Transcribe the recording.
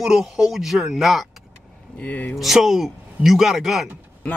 To hold your knock. Yeah, you So you got a gun?